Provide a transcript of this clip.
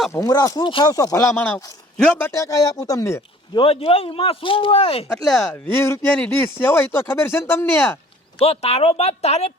ભૂંગરા શું ખાવશો ભલા માણસ? લ્યો બટેકા આપું તમને. જો જો, એમાં શું હોય? એટલે 20 રૂપિયાની ડીશ છે હોય તો ખબર છે ને તમને? તો તારો બાપ તારે.